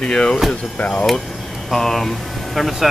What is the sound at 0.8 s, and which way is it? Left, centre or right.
Speech, left.